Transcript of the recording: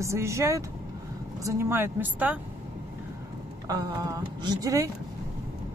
Заезжают, занимают места жителей.